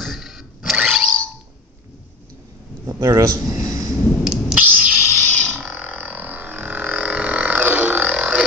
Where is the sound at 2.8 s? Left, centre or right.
Right.